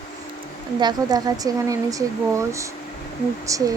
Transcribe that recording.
দেখো দেখাচ্ছে এখানে এনেছে গোশ, উচ্ছে।